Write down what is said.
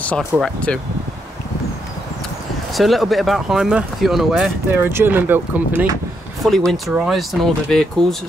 Cycle rack 2. So a little bit about Hymer, if you're unaware, they're a German-built company, fully winterised on all their vehicles.